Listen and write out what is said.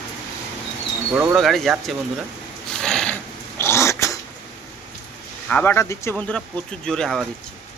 বড় বড় গাড়ি যাচ্ছে বন্ধুরা। হাওয়াটা দিচ্ছে বন্ধুরা, প্রচুর জোরে হাওয়া দিচ্ছে।